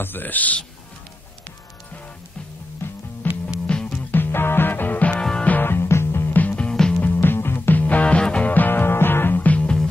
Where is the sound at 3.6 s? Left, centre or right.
Centre.